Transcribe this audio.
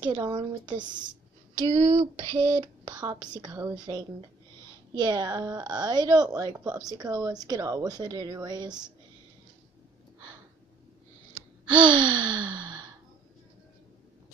Get on with this stupid Popsico thing. Yeah, I don't like Popsico. Let's get on with it anyways.